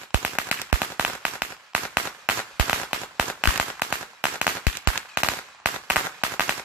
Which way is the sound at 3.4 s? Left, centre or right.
Centre.